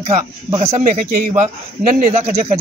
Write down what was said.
Ka baka san me kake yi ba, nan ne zaka je ka.